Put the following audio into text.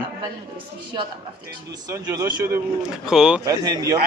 ولی نمی‌دونم اسمش یادم رفته. هندوستان جدا شده بود. خب. بعد هندیا.